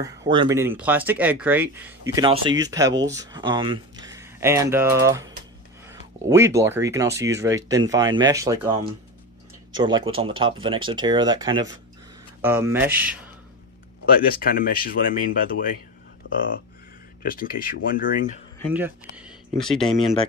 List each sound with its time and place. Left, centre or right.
0.0 s speech: centre
14.0 s speech: left
16.2 s a sound: left
17.2 s speech: left
18.7 s speech: centre